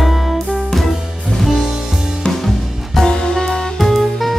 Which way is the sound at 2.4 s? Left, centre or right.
Centre.